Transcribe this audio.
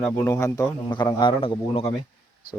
Nabunuhan to nung nakarang araw, nagabuno kami. So